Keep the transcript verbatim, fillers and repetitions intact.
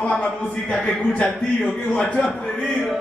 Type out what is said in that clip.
La música que escucha el tío, qué guacho atrevido.